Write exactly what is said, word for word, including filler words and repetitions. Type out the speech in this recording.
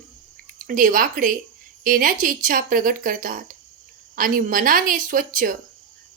देवाकडे येण्याची इच्छा प्रगट करतात आणि मनाने स्वच्छ.